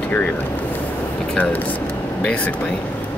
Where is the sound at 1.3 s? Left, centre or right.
Left.